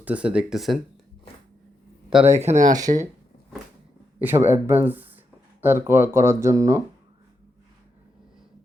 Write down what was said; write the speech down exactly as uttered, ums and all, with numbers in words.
করতেছে, দেখতেছেন। তারা এখানে আসে এসব অ্যাডভেঞ্চার করার জন্য।